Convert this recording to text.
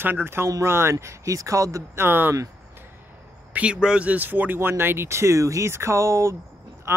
100th home run. He's called the Pete Rose's 4192. He's called